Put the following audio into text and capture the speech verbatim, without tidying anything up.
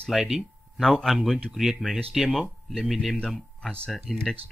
Sliding. Now I'm going to create my H T M L. Let me name them as uh, index.